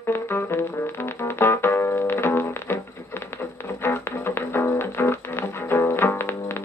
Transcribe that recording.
(no speech)